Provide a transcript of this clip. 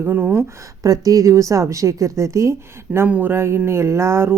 ಪ್ರತಿ ದಿವಸ ಅಭಿಷೇಕ ಇರ್ತೈತಿ. ನಮ್ಮ ಊರಾಗಿನ ಎಲ್ಲರೂ.